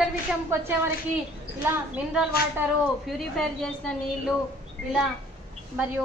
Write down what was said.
విషయంకి వచ్చేవరకు ఇలా mineral water, purify చేసిన నీళ్లు ఇలా మరియు.